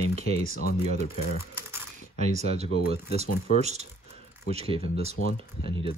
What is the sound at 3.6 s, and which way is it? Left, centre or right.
Speech, right.